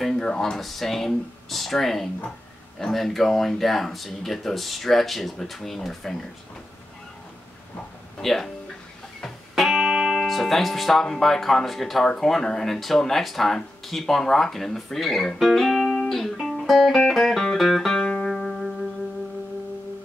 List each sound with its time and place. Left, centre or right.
0.0 s speech: centre
0.6 s speech: centre
8.2 s speech: centre
9.6 s speech: centre
18.2 s music: centre